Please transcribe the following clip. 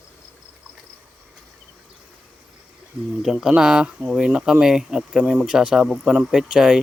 Diyan ka na, uwi na kami at kami magsasabog pa ng pechay.